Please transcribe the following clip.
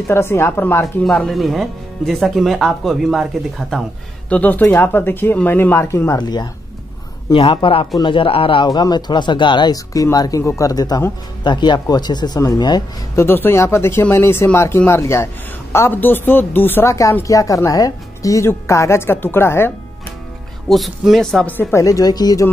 तरह से यहाँ पर मार्किंग मार लेनी है, जैसा कि मैं आपको अभी मार के दिखाता हूँ। तो दोस्तों यहाँ पर देखिए मैंने मार्किंग मार लिया, यहाँ पर आपको नजर आ रहा होगा। मैं थोड़ा सा गाढ़ा इसकी मार्किंग को कर देता हूँ ताकि आपको अच्छे से समझ में आए। तो दोस्तों यहाँ पर देखिए मैंने इसे मार्किंग मार लिया है। अब दोस्तों दूसरा काम क्या करना है कि ये जो कागज का टुकड़ा है उसमें सबसे पहले जो है कि ये जो